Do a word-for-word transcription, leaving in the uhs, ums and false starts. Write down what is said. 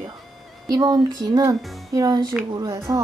이번 귀는 이런 식으로 해서.